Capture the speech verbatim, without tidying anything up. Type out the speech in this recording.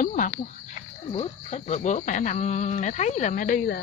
Đúng mà bữa bữa, bữa mẹ nằm mẹ thấy là mẹ đi là.